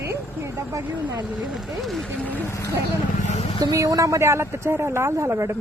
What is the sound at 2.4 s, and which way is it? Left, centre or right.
Speech, left.